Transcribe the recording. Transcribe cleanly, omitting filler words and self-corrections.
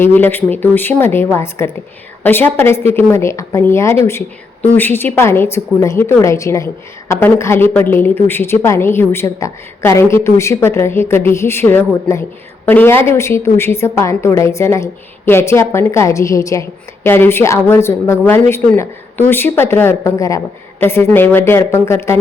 देवी लक्ष्मी तुळशीमध्ये वास करते. अशा परिस्थितीमध्ये आपण या दिवशी तुळशीची पाने चुकूनही तोडायची नाही. आपण खाली पडलेली तुळशीची पाने घेऊ शकता, कारण की तुळशीपत्र हे कधीही शिळं होत नाही. पण या दिवशी तुळशीचं पान तोडायचं नाही, याची आपण काळजी घ्यायची आहे. या दिवशी आवर्जून भगवान विष्णूंना तुळशीपत्र अर्पण करावं. तसेच नैवेद्य अर्पण करताना.